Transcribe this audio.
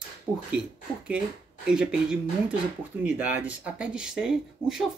Por quê? Porque eu já perdi muitas oportunidades até de ser um chofer.